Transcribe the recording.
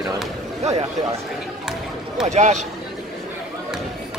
You know? Oh, yeah, they are. Come on, Josh.